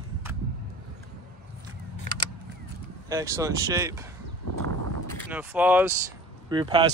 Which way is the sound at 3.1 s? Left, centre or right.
Centre.